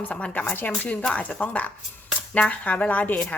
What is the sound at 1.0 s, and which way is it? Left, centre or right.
Speech, centre.